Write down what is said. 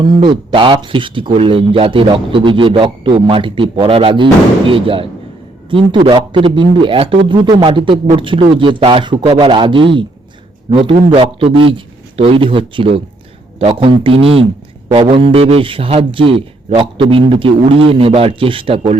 প্রচণ্ড তাপ সৃষ্টি করলেন, যাতে রক্তবীজের রক্ত মাটিতে পড়ার আগেই শুকিয়ে যায়। কিন্তু রক্তের বিন্দু এত দ্রুত মাটিতে পড়ছিল যে তা শুকাবার আগেই নতুন রক্তবীজ তৈরি হচ্ছিল। তখন তিনি পবনদেবের সাহায্যে রক্তবিন্দুকে উড়িয়ে নেবার চেষ্টা করলেন।